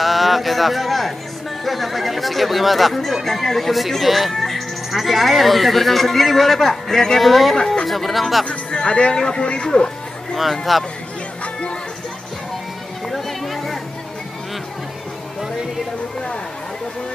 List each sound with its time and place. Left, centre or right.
0.0 s speech: centre
7.2 s speech: centre
8.5 s speech: left
10.5 s speech: centre
13.1 s music: centre